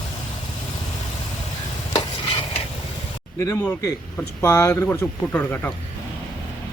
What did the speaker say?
ഇതിന്റെ മുകൾക്ക് കുറച്ച് പാകത്തിന് കുറച്ച് ഉപ്പിട്ട് കൊടുക്കാം കേട്ടോ.